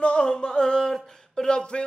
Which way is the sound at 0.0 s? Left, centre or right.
Left.